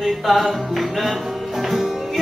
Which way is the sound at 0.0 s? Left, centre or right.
Centre.